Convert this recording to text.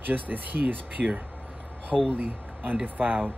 just as he is pure, holy, undefiled.